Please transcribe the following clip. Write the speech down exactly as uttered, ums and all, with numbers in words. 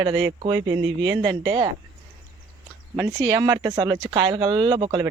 అది ఎక్కువైపోయింది. ఇవి ఏంటంటే మనిషి ఏం పడితే చాలు వచ్చి కాయల కల్లా బొక్కలు.